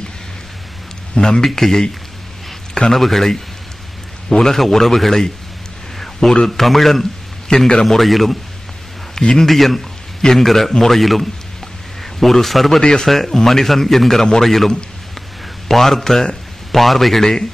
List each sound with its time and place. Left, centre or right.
1.4 s speech: centre
2.9 s speech: centre
4.4 s speech: centre
5.9 s a sound: centre
6.4 s speech: centre
7.4 s a man's voice: left
8.0 s a man's voice: centre
9.4 s a man's voice: centre
15.7 s a man's voice: centre